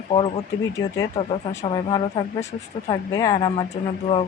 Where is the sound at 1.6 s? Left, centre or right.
Centre.